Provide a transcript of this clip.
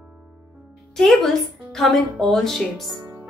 Tables come in all shapes.